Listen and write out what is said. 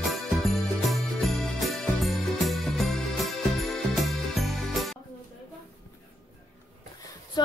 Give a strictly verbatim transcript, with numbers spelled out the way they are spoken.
So.